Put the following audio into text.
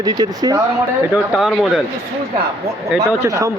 দিতেছি। এটা tower model. এটা হচ্ছে।